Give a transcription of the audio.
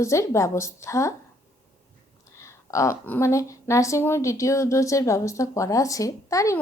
ডোজের ব্যবস্থা, মানে নার্সিংহোমে দ্বিতীয় ডোজের ব্যবস্থা করা আছে। তারই।